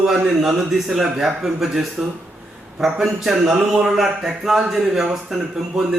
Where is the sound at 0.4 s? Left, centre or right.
Centre.